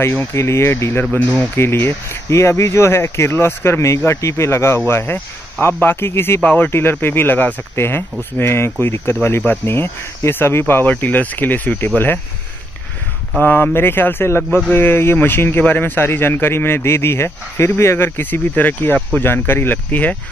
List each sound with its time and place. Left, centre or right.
0.0 s speech: left
1.1 s speech: left
13.4 s speech: left